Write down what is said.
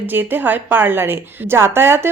যেতে হয় পার্লারে। যাতায়াতে।